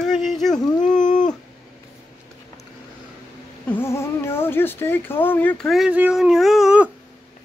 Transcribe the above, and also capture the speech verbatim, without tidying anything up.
Oh no, just stay calm. You're crazy on you.